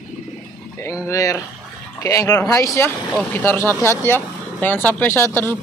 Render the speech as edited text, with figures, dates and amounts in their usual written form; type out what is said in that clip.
Ke Angler Hais ya. Oh, kita harus hati-hati ya. Jangan sampai saya.